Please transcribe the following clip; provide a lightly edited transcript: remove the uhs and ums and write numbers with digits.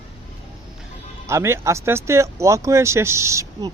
আমি আস্তে আস্তে ওয়াকওয়ে শেষ।